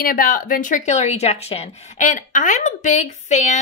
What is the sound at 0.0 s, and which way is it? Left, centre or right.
A woman's voice, left.